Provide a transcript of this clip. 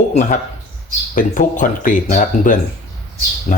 พุกนะครับ เป็นพุกคอนกรีตนะครับเพื่อนๆนะ